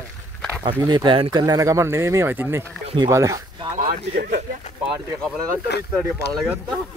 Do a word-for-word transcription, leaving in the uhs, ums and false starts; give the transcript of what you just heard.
අපි මේ ප්ලෑන් කරලා යන ගමන් නෙමෙයි මේවා ඉතින් නේ. මේ බලන්න. පාන් ටික පාන් ටික කපලා ගත්තා, බිත්තර ටික පල්ලා ගත්තා.